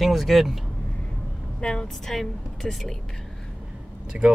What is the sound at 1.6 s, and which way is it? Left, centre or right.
Speech, centre.